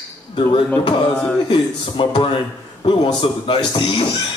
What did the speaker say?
Direct deposit hits my brain. We want something nice to eat.